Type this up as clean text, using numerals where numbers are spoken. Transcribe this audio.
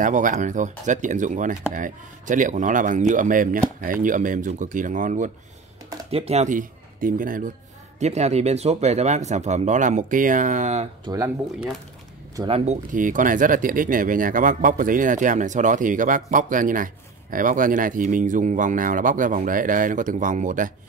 Giá vo gạo này thôi, rất tiện dụng con này. Đấy, chất liệu của nó là bằng nhựa mềm nhá. Đấy, nhựa mềm dùng cực kỳ là ngon luôn. Tiếp theo thì tìm cái này luôn. Tiếp theo thì bên shop về cho bác sản phẩm đó là một cái chổi lăn bụi nhá. Chổi lăn bụi thì con này rất là tiện ích này, về nhà các bác bóc cái giấy này ra cho em này, sau đó thì các bác bóc ra như này. Đấy, bóc ra như này thì mình dùng vòng nào là bóc ra vòng đấy. Đây nó có từng vòng một đây.